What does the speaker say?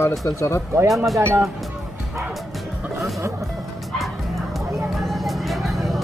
Halos ng sarap. Kuya, magkano?